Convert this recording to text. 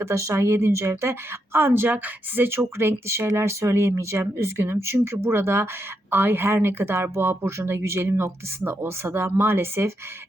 Arkadaşlar 7. evde, ancak size çok renkli şeyler söyleyemeyeceğim. Üzgünüm. Çünkü burada ay her ne kadar Boğa burcunda yücelim noktasında olsa da maalesef